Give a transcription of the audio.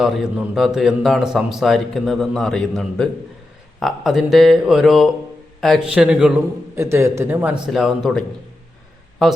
അറിയുന്നുണ്ട്, അത് എന്താണ് സംസാരിക്കുന്നതെന്ന് അറിയുന്നുണ്ട്. അതിന്റെ ഓരോ ആക്ഷനുകളും ഇദ്ദേഹത്തിന് മനസ്സിലാവാൻ തുടങ്ങി.